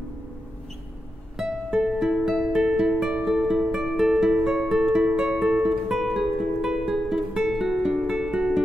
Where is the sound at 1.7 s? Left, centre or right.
Centre.